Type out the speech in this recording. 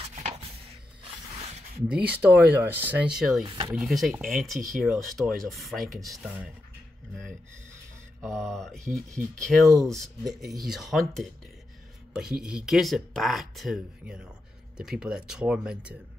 These stories are essentially, you can say, anti-hero stories of Frankenstein. Right? He kills, he's hunted, but he gives it back to, you know, the people that torment him.